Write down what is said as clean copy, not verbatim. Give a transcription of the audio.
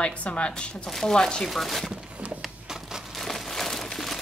Like so much. It's a whole lot cheaper.